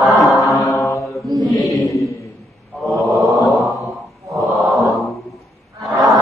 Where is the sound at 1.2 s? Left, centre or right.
Right.